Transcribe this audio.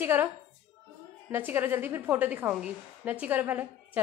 करो, नच्ची करो जल्दी, फिर फोटो दिखाऊंगी। नच्ची करो पहले।